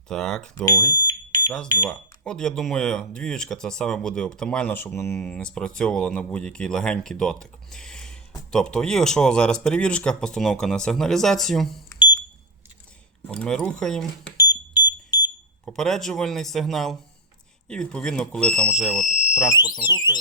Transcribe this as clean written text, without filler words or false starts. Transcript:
Так, довгий. Раз, два. От я думаю, двієчка це саме буде оптимально, щоб воно не спрацьовувало на будь-який легенький дотик. Тобто, є що зараз перевірочка, постановка на сигналізацію. От ми рухаємо. Попереджувальний сигнал. І відповідно, коли там вже от транспортом рухає.